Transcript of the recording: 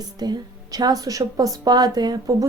Часу, щоб поспати, побути.